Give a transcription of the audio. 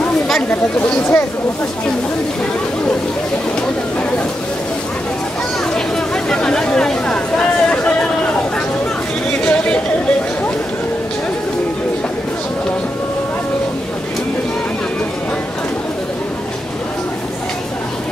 빨리 갖다 주고 이 새에서.